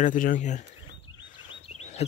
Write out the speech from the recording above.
At the junkyard.